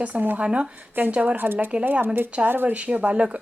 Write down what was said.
समूहानं त्यांच्यावर हल्ला केला. यामध्ये 4 वर्षीय बालक.